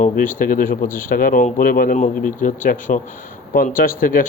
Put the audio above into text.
220 থেকে 225 টাকা। রংপুরে ব্রয়লার মুরগি বিক্রি হচ্ছে 150 থেকে।